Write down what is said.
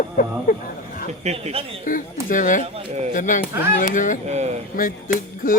ใช่ไหมจะนั่งขุมเลยใช่ไหม เออ ไม่ตึกคือ